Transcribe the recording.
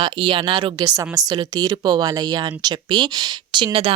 ఈ అనారోగ్య సమస్యలు తీరిపోవాలయ్యా అని చెప్పి చిన్నదా.